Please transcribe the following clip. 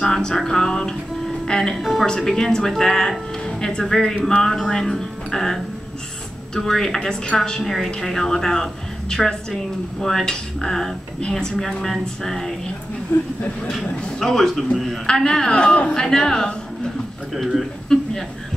Songs are called. And of course it begins with that. It's a very maudlin story, I guess cautionary tale about trusting what handsome young men say. It's always the men. I know, I know. Okay, you ready? Yeah.